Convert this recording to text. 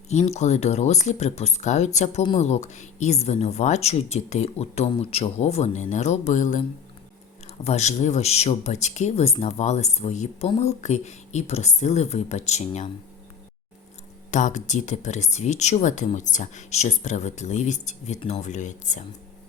Інколи дорослі припускаються помилок і звинувачують дітей у тому, чого вони не робили. Важливо, щоб батьки визнавали свої помилки і просили вибачення. Так діти пересвідчуватимуться, що справедливість відновлюється.